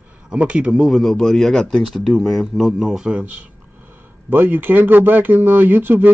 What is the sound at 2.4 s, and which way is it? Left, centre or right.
Speech, centre.